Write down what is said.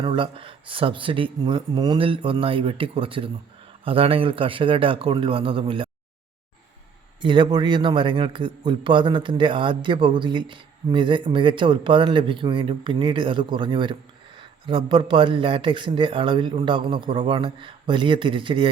Subsidy മൂന്നിൽ ഒന്നായി വെട്ടിക്കുറച്ചിരുന്നു. അതാണെങ്കിൽ കർഷകരുടെ അക്കൗണ്ടിൽ വന്നതുമില്ല. ഇലപൊഴിയുന്ന മരങ്ങൾക്ക് ഉൽപ്പാദനത്തിൻ്റെ ആദ്യ പകുതിയിൽ മികച്ച ഉൽപ്പാദനം ലഭിക്കുമെങ്കിലും പിന്നീട് അത് കുറഞ്ഞു വരും. റബ്ബർ പാലിൽ ലാറ്റക്സിൻ്റെ അളവിൽ ഉണ്ടാകുന്ന കുറവാണ് വലിയ തിരിച്ചടിയായി.